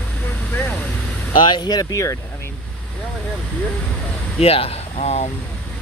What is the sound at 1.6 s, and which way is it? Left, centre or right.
Speech, left.